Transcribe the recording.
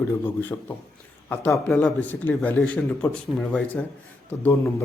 Video बघू शकतो. आता आपल्याला basically valuation reports मिळवायचा आहे, तर दोन नंबर.